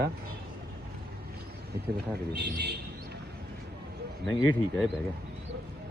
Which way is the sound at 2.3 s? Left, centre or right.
Right.